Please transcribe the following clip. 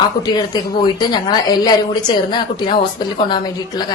ആ കുട്ടിയുടെ അടുത്തേക്ക് പോയിട്ട് ഞങ്ങൾ എല്ലാവരും കൂടി ചേർന്ന് ആ കുട്ടീനെ ഹോസ്പിറ്റലിൽ കൊണ്ടുപോകാൻ വേണ്ടിയിട്ടുള്ള.